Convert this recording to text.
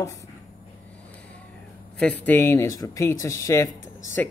Off. 15 is repeater shift.